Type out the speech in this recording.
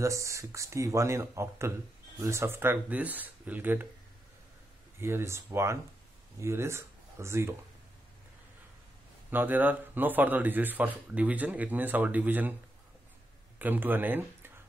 The 61 in octal, we'll subtract this, we'll get here is 1, here is 0. Now there are no further digits for division. It means our division came to an end.